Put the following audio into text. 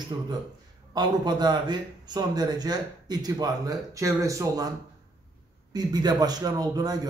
Oluşturdu. Avrupa'da abi son derece itibarlı, çevresi olan bir de başkan olduğuna göre.